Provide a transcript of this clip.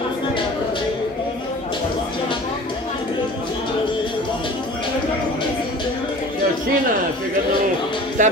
China, fica no.